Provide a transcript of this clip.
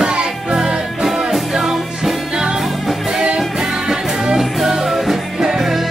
Black blood boys, don't you know? Them dinosaurs.